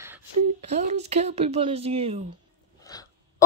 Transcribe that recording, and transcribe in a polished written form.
How does Cappy punish you?